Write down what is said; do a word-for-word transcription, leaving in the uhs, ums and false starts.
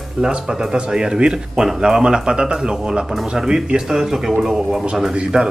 Las patatas ahí a hervir. Bueno, lavamos las patatas, luego las ponemos a hervir y esto es lo que luego vamos a necesitar.